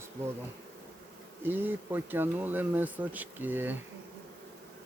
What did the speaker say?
Розплодом. І потягнули мисочки.